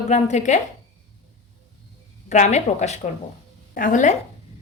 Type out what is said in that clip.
Kilogram থেকে গ্রামে প্রকাশ করব। তাহলে